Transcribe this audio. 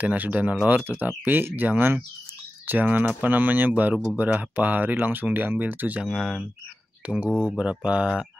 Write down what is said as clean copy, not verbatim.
Betina sudah nelor, tetapi jangan apa namanya baru beberapa hari langsung diambil, itu jangan. Tunggu berapa.